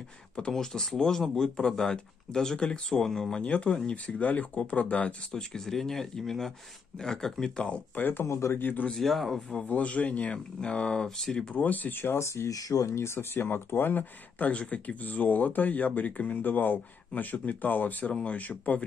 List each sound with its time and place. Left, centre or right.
0.4 s speech: centre
3.4 s speech: left
5.3 s speech: centre
7.9 s speech: left
8.9 s speech: centre
9.7 s speech: left
11.1 s speech: centre
11.5 s speech: left
12.2 s speech: left